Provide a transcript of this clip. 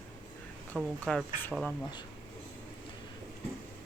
Kavun, karpuz falan var.